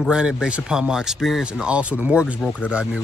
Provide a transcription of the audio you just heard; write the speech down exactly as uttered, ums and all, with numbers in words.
Granted, based upon my experience and also the mortgage broker that I knew.